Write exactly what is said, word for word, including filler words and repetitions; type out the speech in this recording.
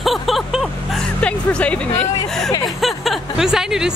Thanks for saving me. Oh, it's okay. We zijn nu dus.